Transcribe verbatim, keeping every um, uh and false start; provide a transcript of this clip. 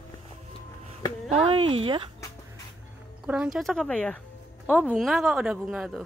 Oh iya. Kurang cocok apa ya? Oh, bunga kok, udah bunga tuh.